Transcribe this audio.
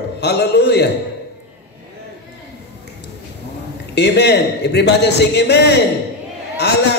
Hallelujah. Amen. Everybody sing amen. Alang.